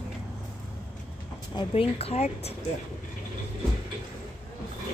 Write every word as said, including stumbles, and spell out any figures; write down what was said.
I bring cart. Yeah.